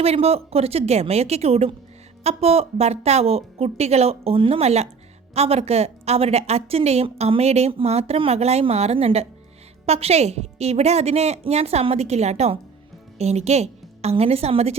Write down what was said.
വരുമ്പോൾ കുറച്ച് ഗമയൊക്കെ കൂടും. അപ്പോൾ ഭർത്താവോ കുട്ടികളോ ഒന്നുമല്ല, അവർക്ക് അവരുടെ അച്ഛന്റെയും അമ്മയുടെയും മാത്രം മകളായി മാറുന്നുണ്ട്. പക്ഷേ ഇവിടെ അതിനെ ഞാൻ സമ്മതിക്കില്ല കേട്ടോ. എനിക്കേ അങ്ങനെ സമ്മതിച്ച്.